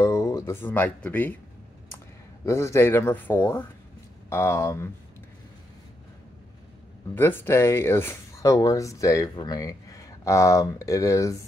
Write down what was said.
This is Mike the Bee. This is day number 4. This day is the worst day for me. It is.